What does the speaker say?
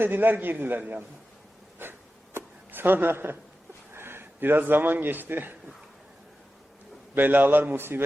Dediler, girdiler yanına. Sonra biraz zaman geçti. Belalar, musibetler.